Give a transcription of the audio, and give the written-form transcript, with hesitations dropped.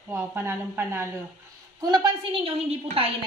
Wow, panalong panalo. Kung napansin niyo, hindi po tayo